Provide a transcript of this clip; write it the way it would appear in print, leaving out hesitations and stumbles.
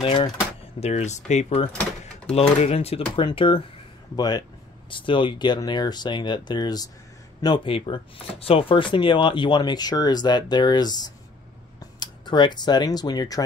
There's paper loaded into the printer, but still you get an error saying that there's no paper. So first thing you want to make sure is that there is correct settings when you're trying.